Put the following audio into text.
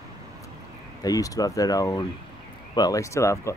They used to have their own, well, they still have got